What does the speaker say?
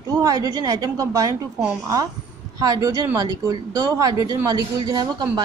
Two hydrogen atom combine to form a hydrogen molecule. दो hydrogen molecule जो है वो कंबाइन।